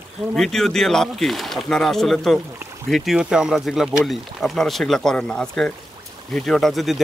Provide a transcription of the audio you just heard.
Video দিয়ে লাভ কি? আপনারা আসলে তো ভিডিওতে আমরা যেগুলো বলি আপনারা সেগুলো করেন না। আজকে ভিডিওটা যদি